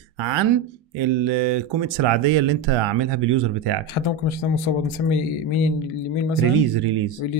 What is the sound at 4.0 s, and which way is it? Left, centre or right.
Speech, left.